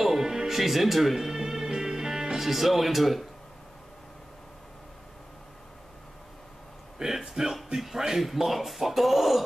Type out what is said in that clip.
Oh, she's into it. She's so into it. It's Filthy Frank, motherfucker.